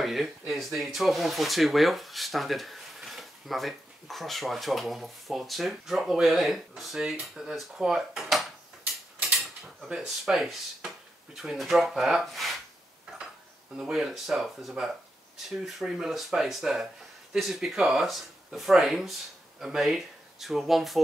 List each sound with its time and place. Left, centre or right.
0.0 s speech: centre
9.8 s speech: centre
13.7 s speech: centre